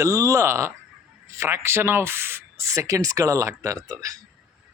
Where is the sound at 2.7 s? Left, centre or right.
Right.